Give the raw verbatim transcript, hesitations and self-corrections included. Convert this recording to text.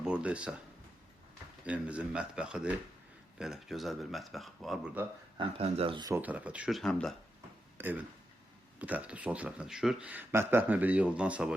Burada isə evimizin mətbəxidir. Belə gözəl bir mətbəx var burada. Həm pəncərəsi sol tərəfə düşür, həm də evin bu tərəfdə sol tərəfinə düşür. Mətbəx mebeli yığıldıdan sabah.